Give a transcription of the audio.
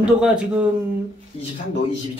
온도가 지금 23도, 22.